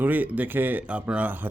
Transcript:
ঝুড়ি দেখে আপনারা।